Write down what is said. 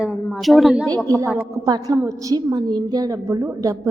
చూడండి, ఇలా ఒక పట్లం వచ్చి మన ఇండియా డబ్బులు 70.